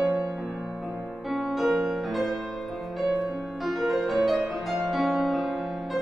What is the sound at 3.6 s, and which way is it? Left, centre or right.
Music, centre.